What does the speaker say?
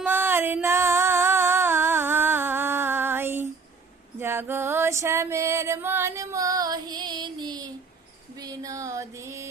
আমার নাই। জাগো শ্যামের মন মোহিনী বিনোদিনী।